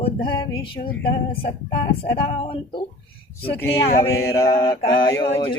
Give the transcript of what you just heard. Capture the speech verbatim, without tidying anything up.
शुद्ध विशुद्ध सत्ता सदा होन्तु. सुखी अवेरा कायो.